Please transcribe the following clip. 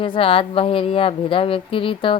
आत बाहेर या भेदाव्यतिरिक्त.